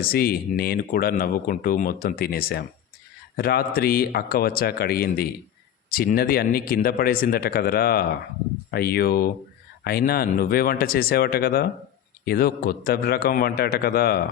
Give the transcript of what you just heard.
కలిసి నేను కూడా నవ్వుకుంటూ మొత్తం తినేశాం. రాత్రి అక్క వచ్చాక అడిగింది, చిన్నది అన్నీ కింద పడేసిందట కదరా. అయ్యో, అయినా నువ్వే వంట చేసావట కదా, ఏదో కొత్త రకం వంట అట కదా.